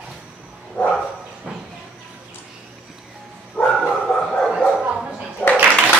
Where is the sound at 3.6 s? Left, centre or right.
Left.